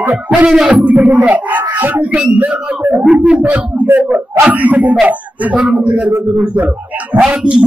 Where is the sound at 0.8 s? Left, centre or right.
Right.